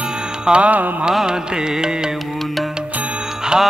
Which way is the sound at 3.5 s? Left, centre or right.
Right.